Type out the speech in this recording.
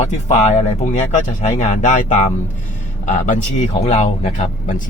Spotify อะไรพวกนี้ก็จะใช้งานได้ตาม บัญชีของเรานะครับบัญชี